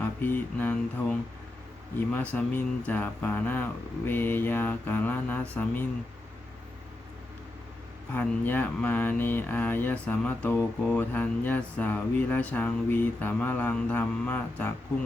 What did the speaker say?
abhinanduṃ. Imasmiñca pana veyyākaraṇasmiṃ bhaññamāne āyasmato Koṇḍaññassa virajaṃ vītamalaṃ dhammacakkhuṃ